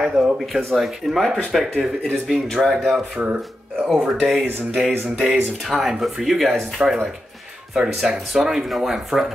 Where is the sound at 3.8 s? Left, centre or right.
Centre.